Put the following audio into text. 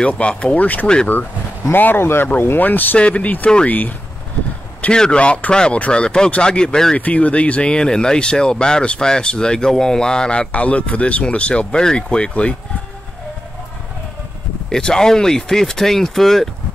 Built by Forest River, model number 173, teardrop travel trailer. Folks, I get very few of these in, and they sell about as fast as they go online. I look for this one to sell very quickly. It's only 15 foot.